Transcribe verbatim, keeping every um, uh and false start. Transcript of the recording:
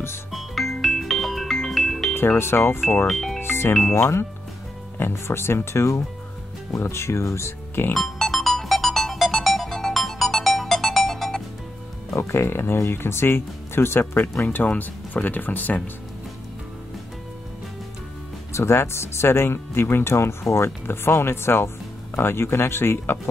Carousel for SIM one, and for SIM two, we'll choose game. Okay, and there you can see two separate ringtones for the different SIMs. So that's setting the ringtone for the phone itself. Uh, you can actually apply